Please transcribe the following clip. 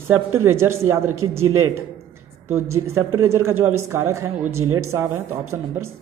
safety razor से याद रखिए जिलेट, तो सेफ्टी रेजर का जो आविष्कारक है वो जिलेट साहब है, तो ऑप्शन नंबर